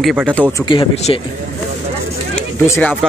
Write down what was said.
की बढ़त हो चुकी है फिर से दूसरे हाफ का।